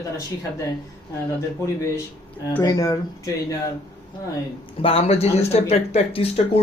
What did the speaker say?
তারা শিক্ষা দেয়, তাদের পরিবেশ, ট্রেনার, ট্রেনার, বা আমরা যে জিনিসটা প্র্যাকটিসটা।